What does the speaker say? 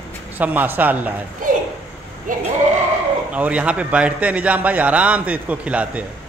सब माशाअल्लाह है। और यहाँ पे बैठते हैं निज़ाम भाई, आराम से इसको खिलाते हैं।